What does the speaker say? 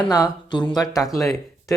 यांना तुरुंगात टाकलंय. ते.